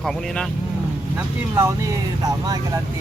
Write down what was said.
ของพวกนี้นะ น้ำจิ้มเรานี่สามารถการันตี